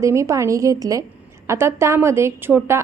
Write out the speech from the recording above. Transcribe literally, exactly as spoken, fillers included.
मी पाणी घेतले. आता त्यामध्ये एक छोटा.